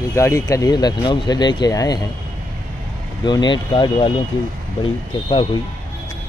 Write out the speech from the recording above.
ये गाड़ी कल ही लखनऊ से लेके आए हैं। डोनेट कार्ड वालों की बड़ी कृपा हुई।